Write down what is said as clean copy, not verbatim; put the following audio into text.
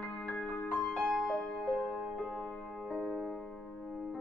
(no speech)